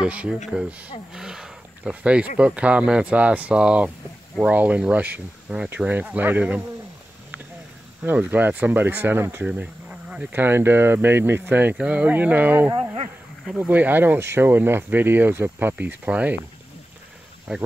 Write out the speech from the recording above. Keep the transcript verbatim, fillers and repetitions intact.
Issue, because the Facebook comments I saw were all in Russian. I translated them. I was glad somebody sent them to me. It kind of made me think, oh, you know, probably I don't show enough videos of puppies playing. Like